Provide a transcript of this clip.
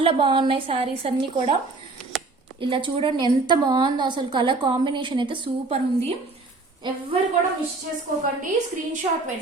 బాగున్నాయి శారీస్ అన్నీ కూడా. ఇలా చూడండి ఎంత బాగుందో అసలు. కలర్ కాంబినేషన్ అయితే సూపర్ ఉంది. ఎవ్వరు కూడా మిస్ చేసుకోకండి. Screen shot.